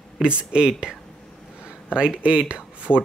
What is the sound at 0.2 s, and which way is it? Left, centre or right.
Speech, right.